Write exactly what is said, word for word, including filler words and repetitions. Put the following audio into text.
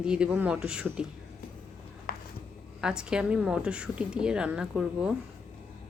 দিয়ে দেবো মটরশুঁটি। আজকে আমি মটরশুঁটি দিয়ে রান্না করব।